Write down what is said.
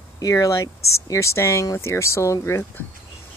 You're staying with your soul group.